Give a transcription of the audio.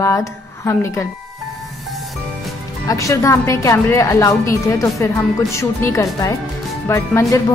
बाद हम निकल। अक्षरधाम पे कैमरे अलाउड नहीं थे तो फिर हम कुछ शूट नहीं कर पाए, बट मंदिर।